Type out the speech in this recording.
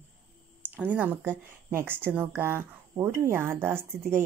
ഇനി നമുക്ക് നെക്സ്റ്റ് നോക്കാം. ഒരു യാഥാസ്ഥിതിക.